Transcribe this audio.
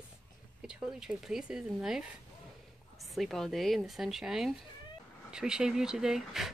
We totally trade places in life. Sleep all day in the sunshine. Should we shave you today?